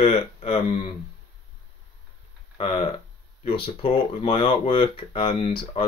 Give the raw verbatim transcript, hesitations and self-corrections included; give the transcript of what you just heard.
Um, uh, your support with my artwork, and I